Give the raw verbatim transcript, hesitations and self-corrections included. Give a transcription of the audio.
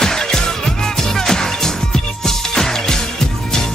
(no speech)